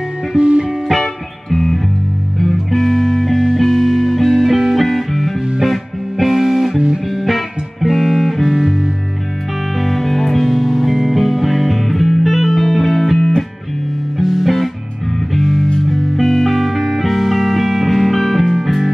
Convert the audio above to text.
(no speech)